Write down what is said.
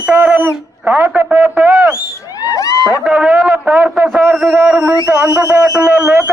పరిష్కారం కాకపోతే, ఒకవేళ పార్థసారథి గారు మీకు అందుబాటులో లేక.